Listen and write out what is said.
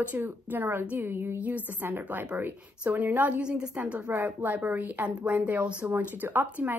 What you generally do, you use the standard library. So when you're not using the standard library and when they also want you to optimize